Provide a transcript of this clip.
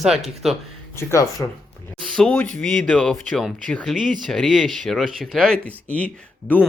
Всякий, хто чекав, що. Суть відео в чому? Чехліться, резче, розчехляйтесь і думайте.